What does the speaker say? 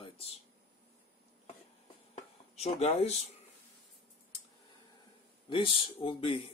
So guys, this will be